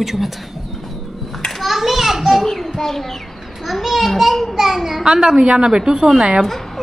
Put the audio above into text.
पूछो मत। अंदर नहीं जाना बेटू, सोना है अब।